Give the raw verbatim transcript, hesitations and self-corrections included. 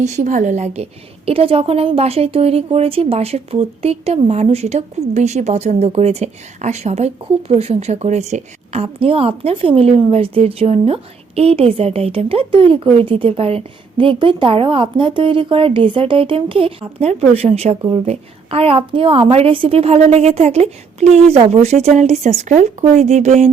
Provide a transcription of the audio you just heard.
বেশি ভালো লাগে। এটা যখন আমি বাসায় তৈরি করেছি, বাসার প্রত্যেকটা মানুষ এটা খুব বেশি পছন্দ করেছে আর সবাই খুব প্রশংসা করেছে। আপনিও আপনার ফ্যামিলি মেম্বার্সদের জন্য এই ডেজার্ট আইটেমটা তৈরি করে দিতে পারেন। দেখবেন তারাও আপনার তৈরি করা ডেজার্ট আইটেম খেয়ে আপনার প্রশংসা করবে। আর আপনিও আমার রেসিপি ভালো লেগে থাকলে প্লিজ অবশ্যই চ্যানেলটি সাবস্ক্রাইব করে দিবেন।